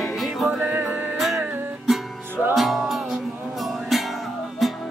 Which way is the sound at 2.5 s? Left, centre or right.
Centre.